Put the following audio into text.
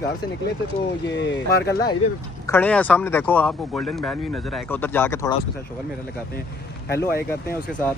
घर से निकले थे तो ये मारगल्ला हाईवे खड़े हैं, सामने देखो आपको गोल्डन मैन भी नजर आएगा। उधर जाके थोड़ा उसके साथ शुगल मेला लगाते हैं, हेलो हाई करते हैं उसके साथ।